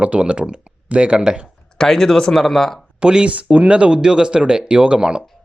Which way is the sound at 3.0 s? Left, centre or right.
Right.